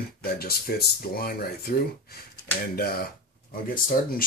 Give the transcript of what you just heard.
That just fits the line right through. And I'll get started and